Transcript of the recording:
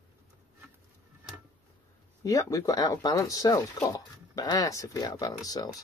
Yep, we've got out of balance cells. God, massively out of balance cells.